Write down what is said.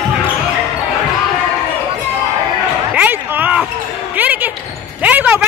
There you go. Get it, get it. There you go,